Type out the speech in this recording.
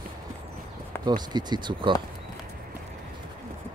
Toszki cicuka.